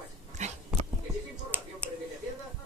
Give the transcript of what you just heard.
Ay.